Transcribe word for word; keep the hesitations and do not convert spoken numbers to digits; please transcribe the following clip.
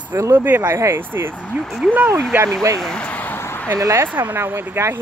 A little bit like, hey, sis, you, you know you got me waiting. And the last time when I went, the guy